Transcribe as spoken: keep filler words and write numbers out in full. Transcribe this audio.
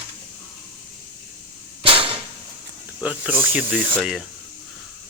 Тепер трохи дихає.